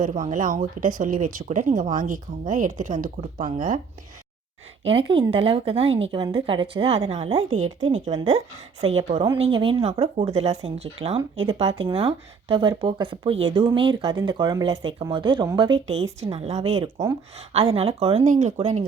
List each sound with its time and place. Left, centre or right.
0.0 s speech: right
4.9 s speech: right
7.5 s speech: right
8.1 s a woman's voice: centre